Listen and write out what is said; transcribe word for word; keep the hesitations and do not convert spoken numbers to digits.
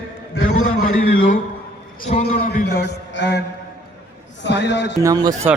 ব্যবধান বাড়িয়ে নিল চন্দনা builders and Sairaj. Number shot.